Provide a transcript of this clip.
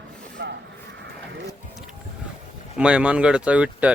महिमानगडचा Vitthal.